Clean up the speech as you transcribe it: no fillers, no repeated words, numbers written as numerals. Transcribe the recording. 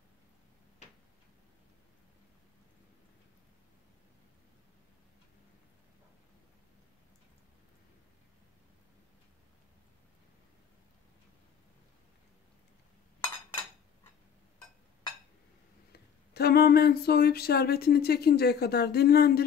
Tamamen soğuyup şerbetini çekinceye kadar dinlendir.